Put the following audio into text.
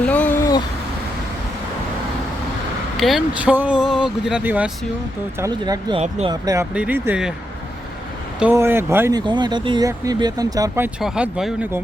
Hello, કેમ છો ગુજરાતી વાસીઓ? તો ચાલુ જ રાખજો આપણું આપણે આપણી રીતે. તો એક ભાઈની કોમેન્ટ હતી, એકની, બે, ત્રણ, ચાર, પાંચ, છ, સાત ભાઈઓની.